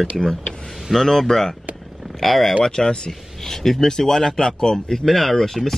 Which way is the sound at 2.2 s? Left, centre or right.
Centre.